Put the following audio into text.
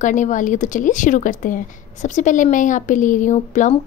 करने वाली हूँ। तो चलिए शुरू करते हैं। सबसे पहले मैं यहाँ पे ले रही हूँ प्लम।